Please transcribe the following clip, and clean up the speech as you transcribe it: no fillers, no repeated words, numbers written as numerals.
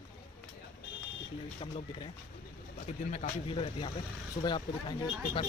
इसलिए कम लोग दिख रहे हैं। बाकी दिन में काफ़ी भीड़ रहती है यहाँ पे। सुबह आपको दिखाएंगे एक बार।